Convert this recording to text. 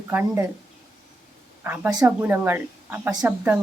കണ്ട് അപശകുനങ്ങൾ, അപശബ്ദങ്ങൾ.